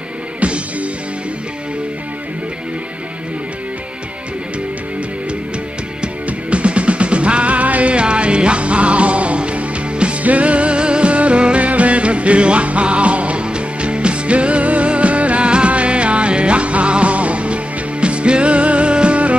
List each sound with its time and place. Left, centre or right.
0.4 s music: right
6.2 s music: right